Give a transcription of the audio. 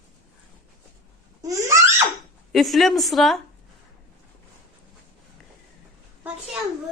Üfle Mısra. Bakayım.